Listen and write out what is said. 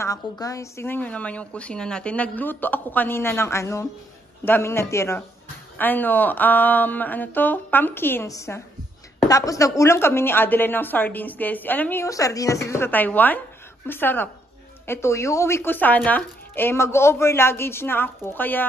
Ako guys, tingnan nyo naman yung kusina natin. Nagluto ako kanina ng ano, daming natira. Ano to? Pumpkins. Tapos nag-ulam kami ni Adeline ng sardines, guys. Alam niyo yung sardinas dito sa Taiwan? Masarap. Ito, iuwi ko sana. Eh, mag-over luggage na ako. Kaya